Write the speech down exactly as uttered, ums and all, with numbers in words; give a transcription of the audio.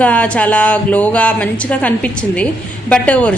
చాలా గ్లోగా మంచిగా కనిపించింది. బట్.